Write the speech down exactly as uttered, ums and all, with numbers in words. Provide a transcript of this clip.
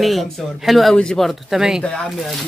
جنيه. حلو قوي دي برضو. تمام. انت يا عم.